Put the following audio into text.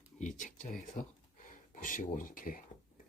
이 책자에서 보시고 이렇게.